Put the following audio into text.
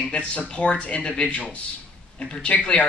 That supports individuals, and particularly our